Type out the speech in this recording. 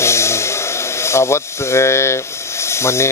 Awadh पे money.